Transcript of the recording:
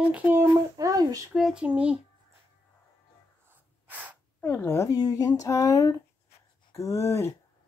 On camera. Ow, you're scratching me. I love you. You getting tired? Good.